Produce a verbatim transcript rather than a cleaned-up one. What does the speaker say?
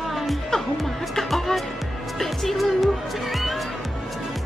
Oh my God, Betsy Lou.